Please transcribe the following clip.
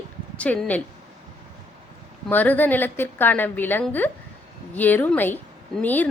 செந்நெல். மருத நிலத்திற்கான விலங்கு எருமை, நீர்.